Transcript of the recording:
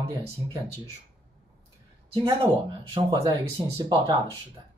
电芯片技术。今天的我们生活在一个信息爆炸的时代。